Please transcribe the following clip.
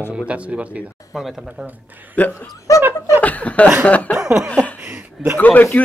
Un terzo di partita. Ma lo metto a Mercadona. Come chiudere?